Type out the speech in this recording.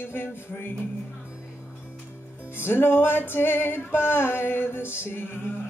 Free, silhouetted by the sea.